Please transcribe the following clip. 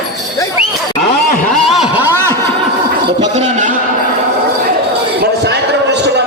ఆహాహా. నువ్వు పక్కన. మన సాయంత్రం తీసుకున్నాం.